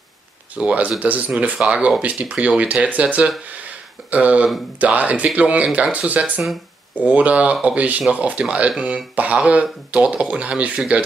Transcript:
So, also das ist nur eine Frage, ob ich die Priorität setze, da Entwicklungen in Gang zu setzen oder ob ich noch auf dem Alten beharre, dort auch unheimlich viel Geld.